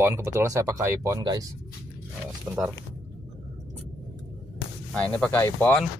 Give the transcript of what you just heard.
Kebetulan saya pakai iPhone guys. Sebentar. Nah, ini pakai iPhone.